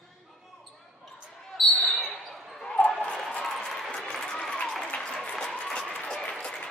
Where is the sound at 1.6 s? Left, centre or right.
Centre.